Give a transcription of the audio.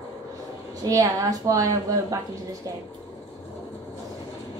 So yeah, that's why I'm going back into this game.